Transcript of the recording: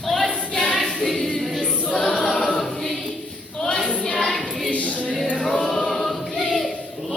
Ось який високий, ось який широкий.